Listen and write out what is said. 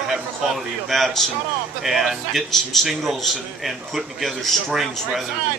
Having quality at bats and getting some singles and putting together strings rather than